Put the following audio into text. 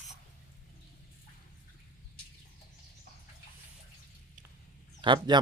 ครับ